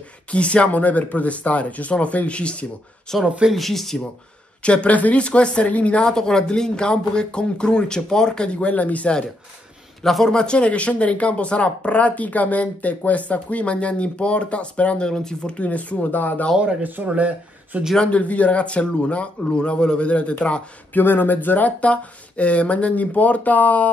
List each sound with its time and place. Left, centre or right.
0.3 s speech: left
3.1 s speech: centre
4.6 s speech: left
5.2 s speech: left
6.1 s speech: centre; by 9.1 s left
10.0 s speech: centre
10.3 s speech: left
15.0 s speech: centre
15.5 s speech: left
16.2 s speech: left
16.8 s speech: right
18.1 s speech: left
20.9 s speech: left
21.7 s speech: left